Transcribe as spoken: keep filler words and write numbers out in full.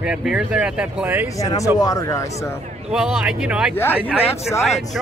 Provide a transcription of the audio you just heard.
We had beers there at that place. and so, Yeah, and I'm a water guy, so. Well, I, you know, I I, I, Yeah, you have enjoy, I sides.